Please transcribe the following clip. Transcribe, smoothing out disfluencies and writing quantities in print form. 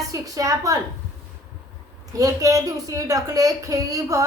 शिक्षा पण. एके दिवशी डकले खेळीभर.